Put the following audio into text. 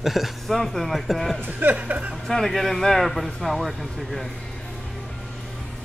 Something like that. I'm trying to get in there, but it's not working too good.